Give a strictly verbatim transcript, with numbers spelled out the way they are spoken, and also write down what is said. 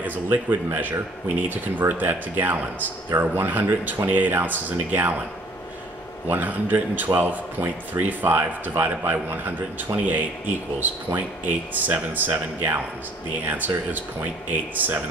Is a liquid measure. We need to convert that to gallons. There are one hundred twenty-eight ounces in a gallon. one hundred twelve point three five divided by one hundred twenty-eight equals zero point eight seven seven gallons. The answer is zero point eight seven.